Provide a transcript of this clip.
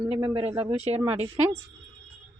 Member ಎಲ್ಲರಿಗೂ share ಮಾಡಿ friends.